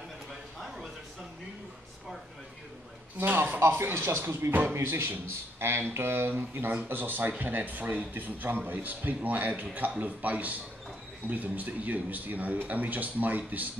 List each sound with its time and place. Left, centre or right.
3.3 s speech: right
6.9 s speech: right